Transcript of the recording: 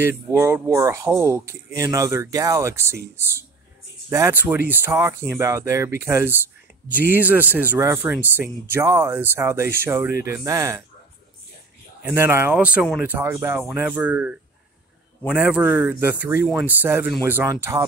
World War Hulk in other galaxies. That's what he's talking about there, because Jesus is referencing Jaws, how they showed it in that. And then I also want to talk about whenever the 317 was on top.